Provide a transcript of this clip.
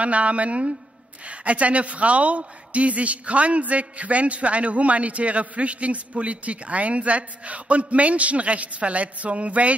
Wahrnahmen als eine Frau, die sich konsequent für eine humanitäre Flüchtlingspolitik einsetzt und Menschenrechtsverletzungen.